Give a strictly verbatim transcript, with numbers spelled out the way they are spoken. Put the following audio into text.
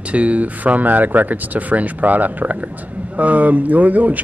To from Attic Records to Fringe Product Records? Um, the only, the only